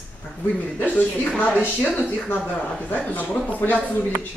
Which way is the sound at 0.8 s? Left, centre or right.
Left.